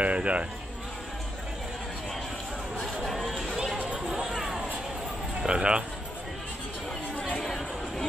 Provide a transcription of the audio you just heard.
真係。嚟睇下。